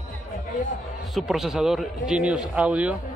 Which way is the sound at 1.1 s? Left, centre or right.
Centre.